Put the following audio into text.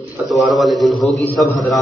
अतवार वाले दिन होगी। सब हज़रात।